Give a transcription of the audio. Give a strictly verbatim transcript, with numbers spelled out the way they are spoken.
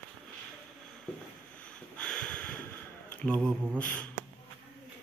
Lavabomuz.